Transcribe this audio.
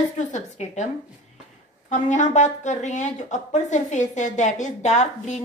To substratum. हम यहाँ बात कर रहे हैं जो अपर सरफेस है that is dark green.